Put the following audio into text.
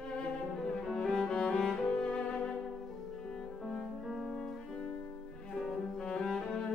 (no speech)